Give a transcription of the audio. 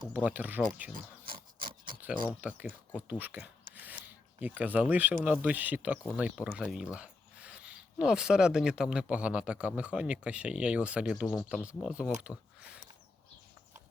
Убрати ржавчину. Це вам таких котушки. Тільки залишив на дощі, так вона й поржавіла. Ну, а всередині там непогана така механіка, ще я його солідолом там змазував, то.